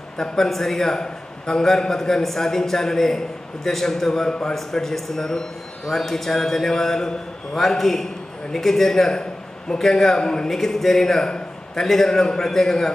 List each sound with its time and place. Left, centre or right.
0.2 s a man's voice: centre
10.2 s a man's voice: centre
10.5 s a man's voice: centre